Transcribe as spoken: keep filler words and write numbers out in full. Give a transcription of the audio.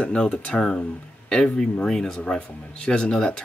Know the term, every Marine is a rifleman. She doesn't know that term.